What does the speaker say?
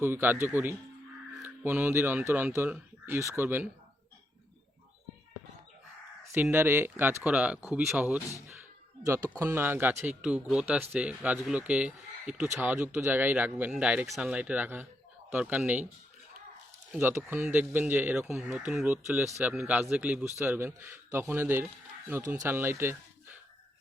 খুবই কার্যকরী। 15 দিন অন্তর অন্তর ইউজ করবেন। সিন্ডারে গাছ করা খুবই সহজ। যতক্ষণ না গাছে একটু গ্রোথ আসছে, গাছগুলোকে একটু ছাওয়াযুক্ত জায়গায় রাখবেন, ডাইরেক্ট সানলাইটে রাখা দরকার নেই। যতক্ষণ দেখবেন যে এরকম নতুন গ্রোথ চলে এসছে, আপনি গাছ দেখলেই বুঝতে পারবেন, তখন এদের নতুন সানলাইটে।